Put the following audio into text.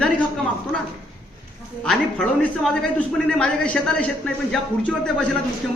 संवैधानिक हक्क मागतो ना. आणि फडणवीसचं माझं काही दुश्मनी नाही, माझ्या काही शेताला शेत नाही, पण ज्या खुर्चीवर ते बसेलात मुख्यमंत्री.